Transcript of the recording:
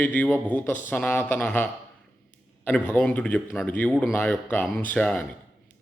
జీవభూత సనాతనః అని భగవంతుడు చెప్తున్నాడు. జీవుడు నా యొక్క అంశ అని.